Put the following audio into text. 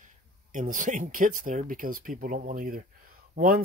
in the same kits there because people don't want to either, one,